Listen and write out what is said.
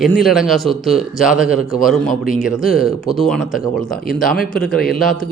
எண்ணிலடங்கா சொத்து ஜாதகருக்கு வரும் அப்படிங்கிறது பொதுவான தகவல் தான். இந்த அமைப்பு இருக்கிற எல்லாத்துக்கும்.